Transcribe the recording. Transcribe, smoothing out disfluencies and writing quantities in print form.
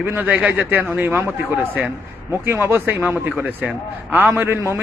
বিভিন্ন জায়গায় যেতেন, উনি ইমামতি করেছেন, মুকিম অবস্থায় ইমামতি করেছেন। আমিরুল।